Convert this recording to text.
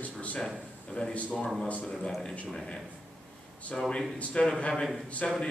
Percent of any storm less than about an inch and a half. So we, instead of having 70